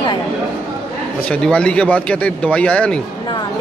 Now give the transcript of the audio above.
आया। अच्छा, दिवाली के बाद कहते दवाई आया नहीं? ना।